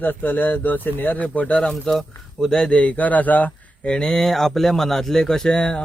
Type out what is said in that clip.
आसतले जो senior reporter आमचो उदय देईकर आसा, हेणी आपले मनांतले कशें.